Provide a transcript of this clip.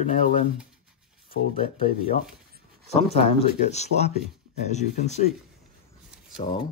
Nail in, fold that baby up. Sometimes it gets sloppy, as you can see. So.